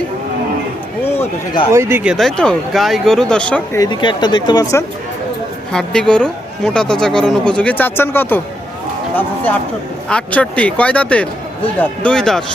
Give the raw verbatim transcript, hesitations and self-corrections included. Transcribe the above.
ওইদিকে, তাই তো? গাই গরু দর্শক, এইদিকে একটা দেখতে পাচ্ছেন হাড্ডি গরু, মোটা তাজাকরণ উপযোগী। চাচ্ছেন কত? আটষট্টি। কয় দাঁতের? দুই দাঁত। দুই দাঁত।